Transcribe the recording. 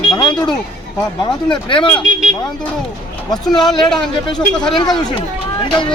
భగవంతుడి ప్రేమ, భగవంతుడు వస్తున్నాడా లేడా అని చెప్పేసి ఒక్కసారి వెనక చూసిండు. వెనక.